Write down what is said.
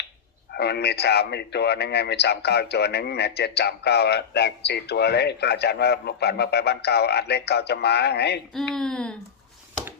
มันมีสามอีกตัวหนึงไงมี39อีกตัวหนึ่งเนี่ย739แตกสี่ตัวเลยพระอาจารย์ว่ามาฝันมาไปบ้านเก่าอัดเลขเก่าจะมาไง อืม